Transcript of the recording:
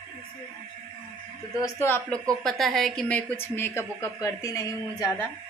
तो दोस्तों आप लोग को पता है कि मैं कुछ makeup wake up करती नहीं हूँ ज़्यादा।